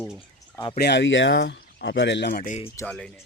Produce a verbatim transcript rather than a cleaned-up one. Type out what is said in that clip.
આપણે આવી ગયા આપણા રેલ્લા માટે ચા લઈને.